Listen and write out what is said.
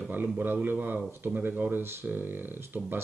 Άλλο μπορεί να δούλευα 8 με 10 ώρες στο μπάσκετ.